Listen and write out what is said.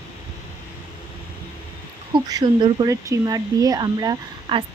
খুব সুন্দর করে ট্রিমার দিয়ে আমরা আস্তে।